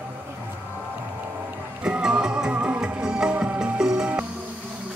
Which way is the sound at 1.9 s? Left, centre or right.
Centre.